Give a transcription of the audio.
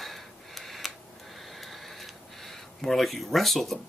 More like you wrestle the